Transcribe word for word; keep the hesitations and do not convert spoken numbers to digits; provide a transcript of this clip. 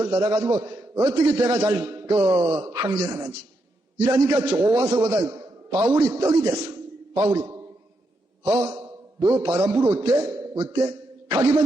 달아가지고 어떻게 배가 잘 그 항진하는지 이러니까 좋아서 보다 바울이 떡이 됐어. 바울이 어? 뭐 바람 불어 어때? 어때? 가기만.